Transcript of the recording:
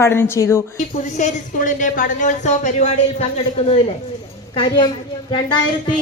ഉദ്ഘാടനം ചെയ്തു. ഈ പുതുശ്ശേരി സ്കൂളിന്റെ പഠനോത്സവ പരിപാടിയിൽ പങ്കെടുക്കുന്നതിന് കാര്യം 2000.